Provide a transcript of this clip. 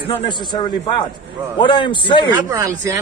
It's not necessarily bad. Right. What I am saying... You can have morality and